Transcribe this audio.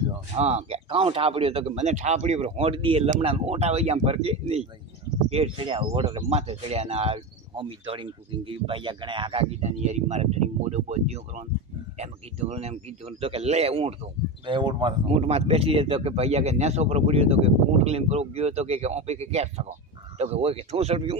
हाँ, के काऊं ठा पड़ियो? तो के मने ठा पड़ियो, पर होट दिए लमणा ऊँट आवे यां फरके नहीं। हेठ चढ़िया, घोड़े रे माथे चढ़िया ना, होमी दौड़ी कुकिंग की, भैया घणे हाका कीधा नी यारी, मारे धणी मोड़ो बोधियो करो, एम कीधो, एम कीधो, तो के ले ऊँट तू। ले ऊँट माथे। ऊँट माथे बैठी रहे तो के भैया के नेसो पर पड़ियो तो के ऊँट लेन परो गयो तो के ओपे के कह सको। तो के वो के थू सड़।